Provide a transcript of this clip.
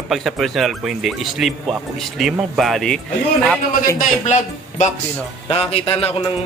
Pag sa personal po hindi, slim po ako. Slim ang body. Ayun, ayun ang maganda i-vlog box. Sino? Nakakita na ako ng